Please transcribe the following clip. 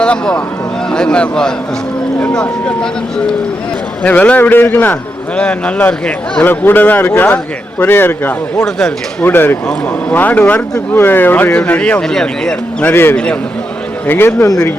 தான் போவோம், அதுக்கு மேலே போகாது. விலை எப்படி இருக்குண்ணா? விலை நல்லா இருக்கு. விலை கூட தான் இருக்கா? இருக்கு. குறையா இருக்கா? கூட தான் இருக்கு. கூட இருக்கு. ஆமாம். மாடு வரத்துக்கு எவ்வளோ? நிறைய வந்து நிறைய இருக்கு. எங்கேருந்து வந்திருக்கீங்க?